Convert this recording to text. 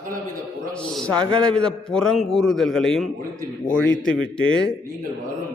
சகலவித புறங்கூறுதல்களையும் ஒழித்துவிட்டு நீங்கள் வரும்.